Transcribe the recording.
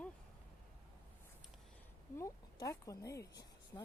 Ну, так вони.